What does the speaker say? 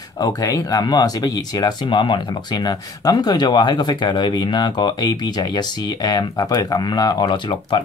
OK，嗱咁啊，事不宜遲啦，先望一望條題目先啦。咁佢就話喺個 figure 裏邊啦，個 AB 就係1 cm，啊，不如咁啦，我攞支綠筆。